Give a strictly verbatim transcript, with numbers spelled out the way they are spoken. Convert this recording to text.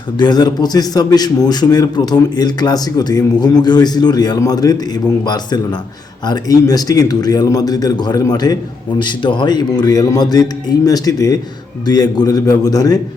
দুই হাজার পঁচিশ ছাব্বিশ মৌসুমের প্রথম এল ক্লাসিকোতে মুখোমুখি হয়েছিল রিয়াল মাদ্রিদ এবং বার্সেলোনা। আর এই ম্যাচটি কিন্তু রিয়াল মাদ্রিদের ঘরের মাঠে অনুষ্ঠিত হয় এবং রিয়াল মাদ্রিদ এই ম্যাচটিতে দুই এক গোলের ব্যবধানে।